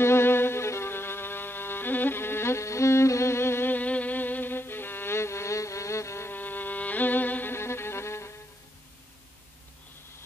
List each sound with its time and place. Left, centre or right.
0.0 s violin: left
3.7 s music: left
6.3 s music: left
7.5 s music: left